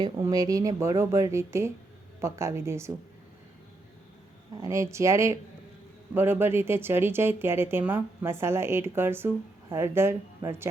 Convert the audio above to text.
ઉમેરીને બરોબર રીતે પકાવી દઈશું અને જ્યારે બરોબર રીતે ચડી જાય ત્યારે તેમાં મસાલા એડ કરશું. હળદર, મરચાં.